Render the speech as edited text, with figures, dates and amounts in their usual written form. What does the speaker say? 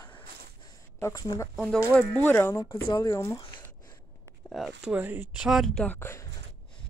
Tako smo, onda ovo je bure, ono kad zalijemo. Evo, tu je i čardak.